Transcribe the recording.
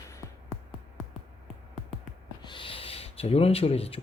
자, 이런 식으로 이제 쭉.